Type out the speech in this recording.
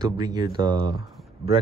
To bring you the brand